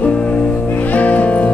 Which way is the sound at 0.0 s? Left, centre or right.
Left.